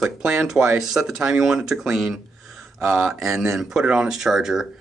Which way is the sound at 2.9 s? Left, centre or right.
Right.